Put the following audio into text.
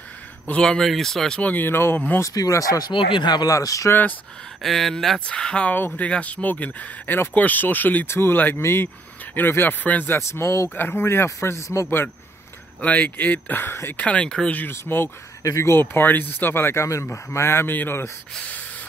Was what made me start smoking. You know, most people that start smoking have a lot of stress, and that's how they got smoking. And of course, socially too, like me, you know, if you have friends that smoke, I don't really have friends that smoke, but like it kind of encourages you to smoke if you go to parties and stuff. Like I'm in Miami, you know,